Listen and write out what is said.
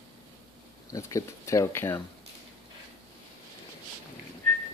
Let's get the tail cam.